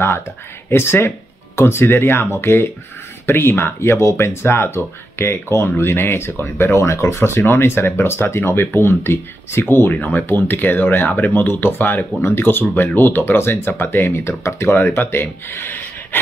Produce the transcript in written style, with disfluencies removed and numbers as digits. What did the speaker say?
E se consideriamo che prima io avevo pensato che con l'Udinese, con il Verona e col Frosinone sarebbero stati 9 punti sicuri, 9 punti che avremmo dovuto fare, non dico sul velluto, però senza patemi, particolari patemi.